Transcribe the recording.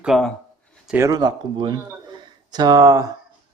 자, 열어놨고 문. 자.